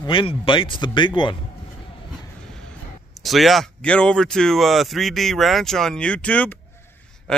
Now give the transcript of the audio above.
Wind bites the big one. So yeah, get over to 3D Ranch on YouTube.